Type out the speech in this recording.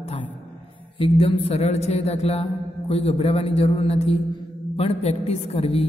થાય. એકદમ સરળ છે દાખલા, કોઈ ગભરાવાની જરૂર નથી, પણ પ્રેક્ટિસ કરવી.